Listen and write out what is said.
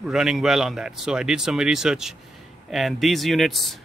running well on that. So I did some research, and these units